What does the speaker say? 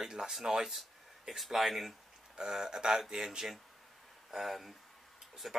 Last night explaining about the engine. So.